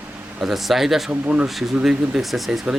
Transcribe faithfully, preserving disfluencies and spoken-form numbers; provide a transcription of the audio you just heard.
আচ্ছা, চাহিদা সম্পূর্ণ শিশুদের কিন্তু এক্সারসাইজ করে।